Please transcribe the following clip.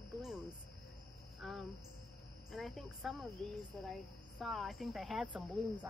Blooms. And I think some of these that I saw, I think they had some blooms.